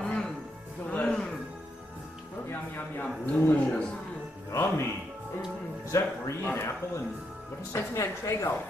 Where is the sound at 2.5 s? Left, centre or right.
Left.